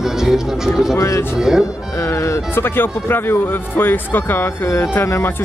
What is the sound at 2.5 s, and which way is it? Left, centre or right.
Speech, left.